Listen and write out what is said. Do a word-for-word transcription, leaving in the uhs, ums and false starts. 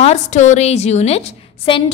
Car storage unit, central.